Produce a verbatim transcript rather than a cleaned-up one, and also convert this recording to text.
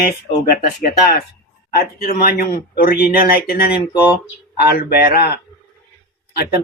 O gatas-gatas. At ito naman yung original na itinanim ko, aloe vera. At ang